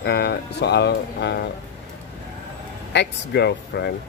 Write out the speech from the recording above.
Soal ex girlfriend.